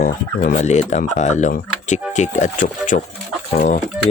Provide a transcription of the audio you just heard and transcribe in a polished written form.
Yung maliit ang palong. Chik-chik at chuk-chuk. Oh.